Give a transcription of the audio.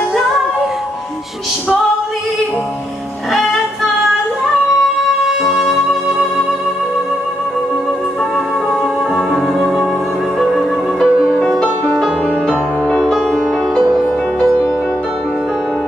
לשבור לי את הלב.